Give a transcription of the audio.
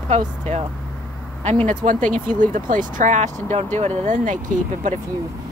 Supposed to. I mean, it's one thing if you leave the place trashed and don't do it and then they keep it, but if you